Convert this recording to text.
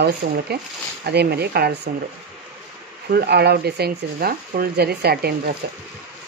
Blouse உங்களுக்கு அதே மாதிரியே கலர்ஸ் வந்துடும். Full all out designs இதுதான். ஃபுல் ஜரி சாட்டின் ட்ரெஸ்ஸு.